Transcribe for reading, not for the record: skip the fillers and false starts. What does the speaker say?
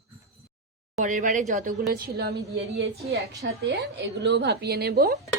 পরের বারে যতগুলো ছিল আমি দিয়ে দিয়েছি একসাথে, এগুলোও ভাপিয়ে নেব।